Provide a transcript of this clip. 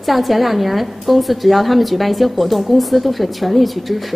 像前2年，公司只要他们举办一些活动，公司都是全力去支持。